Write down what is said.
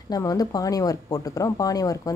நம்ம வந்து பானி ஒர்க் போட்டுக்கிறோம். பானி ஒர்க் வந்து.